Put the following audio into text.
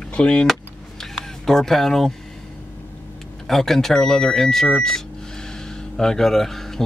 Clean door panel, Alcantara leather inserts. I got a